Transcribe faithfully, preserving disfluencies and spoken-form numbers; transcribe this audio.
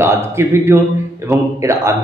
আজকের ভিডিও এবং এর আগে।